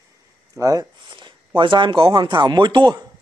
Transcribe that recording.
Đấy. Ngoài ra em có hoàng thảo môi tua.